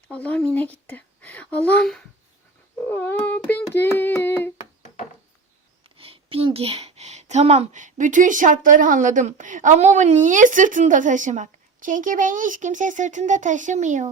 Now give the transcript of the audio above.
Allah'ım yine gitti. Allah'ım. Oo, Pinky. Pinky. Tamam. Bütün şartları anladım. Ama bu niye sırtında taşımak? Çünkü beni hiç kimse sırtında taşımıyor.